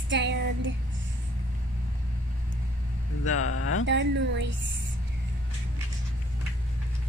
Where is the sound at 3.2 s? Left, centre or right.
Left.